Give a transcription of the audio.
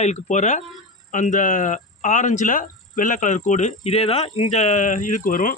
ஆயிலுக்கு போகிற அந்த ஆரஞ்சில் வெள்ளை கலர் கோடு இதே தான் இந்த இதுக்கு வரும்.